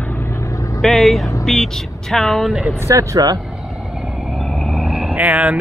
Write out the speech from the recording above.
Bay, beach, town, etc. And